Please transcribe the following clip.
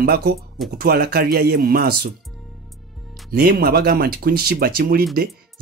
Mbako okutwala career ye mu maaso. Naye mmwe abagamba nti Queen Sheebah kimulidde.